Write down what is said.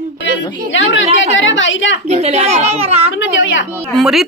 रे भाई, ला। मन्ने दो या।